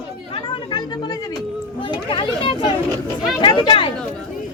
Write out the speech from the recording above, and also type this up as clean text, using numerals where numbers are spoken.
কালিটা তোলে যাবি। এদিকে আয়।